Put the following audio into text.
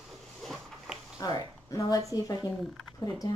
All right, now let's see if I can put it down.